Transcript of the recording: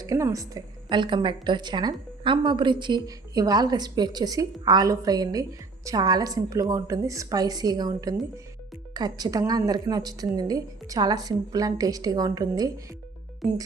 నమస్తే, welcome back to our channel అమ్మ అభిరుచి. ఇవాళ రెసిపీ వచ్చేసి ఆలూ ఫ్రై అండి. చాలా సింపుల్గా ఉంటుంది, స్పైసీగా ఉంటుంది, ఖచ్చితంగా అందరికీ నచ్చుతుందండి. చాలా సింపుల్ అండ్ టేస్టీగా ఉంటుంది.